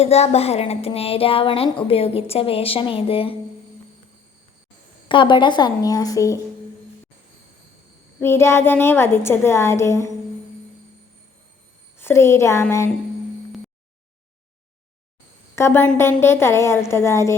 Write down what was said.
സീതാപഹരണത്തിന് രാവണൻ ഉപയോഗിച്ച വേഷമേത്? കപടസന്യാസി. വിരാധനെ വധിച്ചത് ആര്? ശ്രീരാമൻ. കബണ്ഡന്റെ തലയറുത്തതാര്?